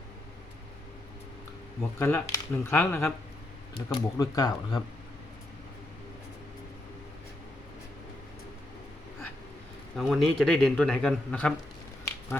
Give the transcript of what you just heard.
บวกกันละ1ครั้งนะครับ แล้วก็บวกด้วย9นะครับ แล้ววันนี้จะได้เด่นตัวไหนกันนะครับ มา